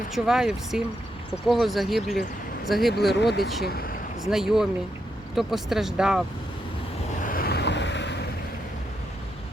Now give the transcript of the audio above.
Співчуваю всім, у кого загибли родичі, знайомі, хто постраждав.